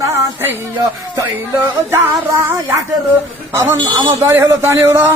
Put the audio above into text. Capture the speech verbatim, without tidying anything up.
আমার আমার বাড়ি হলো তানিওড়া।